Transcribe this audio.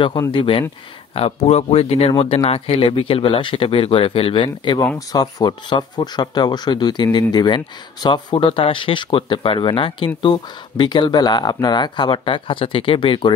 যখন দিবেন পুরোপুরি দিনের মধ্যে না খেলে বিকেলবেলা সেটা বের করে ফেলবেন। এবং সফট ফুড সপ্তাহে অবশ্যই 2-3 দিন দিবেন। সফট ফুডও তারা শেষ করতে পারবে না, কিন্তু বিকেলবেলা আপনারা খাবারটা খাঁচা থেকে বের করে।